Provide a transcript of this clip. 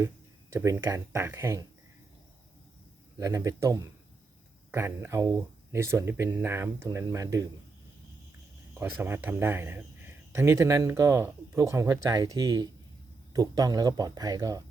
จะเป็นการตากแห้ง แล้วนำไปต้ม กลั่นเอาในส่วนที่เป็นน้ำตรงนั้นมาดื่ม ก็สามารถทำได้นะครับทั้งนี้ทั้งนั้นก็เพื่อความเข้าใจที่ ถูกต้องแล้วก็ปลอดภัยก็